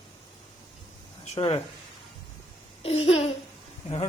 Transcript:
Şöyle.